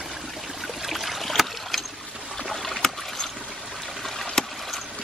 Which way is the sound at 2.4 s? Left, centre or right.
Centre.